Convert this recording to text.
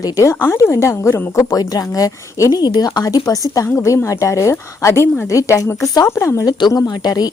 சொல்லிட்டு ஆதி வந்து அவங்க ரூமுக்கு போயிடுறாங்க. ஏன்னா இது ஆதி பசி தாங்கவே மாட்டாரு. அதே மாதிரி டைமுக்கு சாப்பிடாமலும் தூங்க மாட்டாரு.